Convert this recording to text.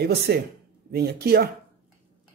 Aí você vem aqui, ó.